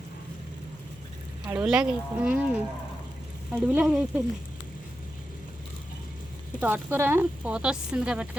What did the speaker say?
అడవులాగా అయిపోయింది. అడవిలాగా అయిపోయింది. ఈ తోటకూర పూత వస్తుంది కాబట్టి.